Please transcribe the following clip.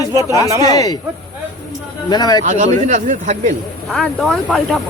আগামী দিন রাজনীতিতে থাকবেন? হ্যাঁ, দল পাল্টাবো।